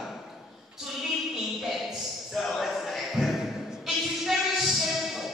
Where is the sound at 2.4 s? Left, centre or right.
Centre.